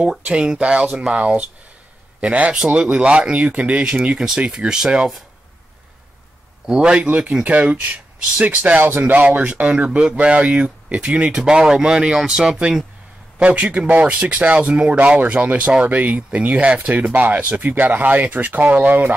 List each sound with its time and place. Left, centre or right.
0.2 s speech: centre
2.5 s speech: centre
6.6 s speech: centre; by 19.1 s right